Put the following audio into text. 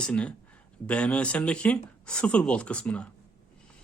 BMS'mdeki 0 volt kısmına.